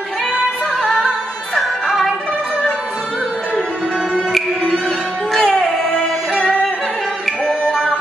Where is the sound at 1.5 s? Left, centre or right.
Centre.